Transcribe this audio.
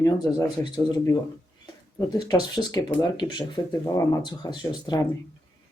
Pieniądze za coś, co zrobiła. Dotychczas wszystkie podarki przechwytywała macocha z siostrami.